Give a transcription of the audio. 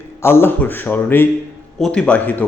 আল্লাহর স্মরণে অতিবাহিত।